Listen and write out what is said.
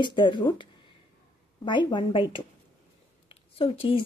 The root by 1 by 2. So which is